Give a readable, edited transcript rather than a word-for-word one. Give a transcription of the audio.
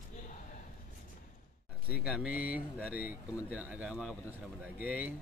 Jadi kami dari Kementerian Agama Kabupaten Serdang Bedagai.